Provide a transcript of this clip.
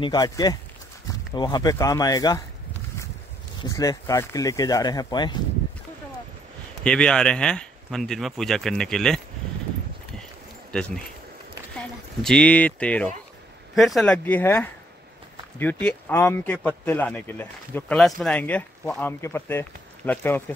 काट के तो वहाँ पे काम आएगा, इसलिए काट के लेके जा रहे हैं पोए। ये भी आ रहे हैं मंदिर में पूजा करने के लिए। रजनी जी तेरो फिर से लग गई है ड्यूटी आम के पत्ते लाने के लिए। जो कलश बनाएंगे वो आम के पत्ते लगते हैं उसके।